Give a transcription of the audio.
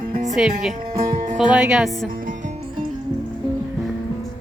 Sevgi. Kolay gelsin.